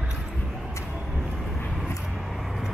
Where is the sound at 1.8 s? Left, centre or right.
Centre.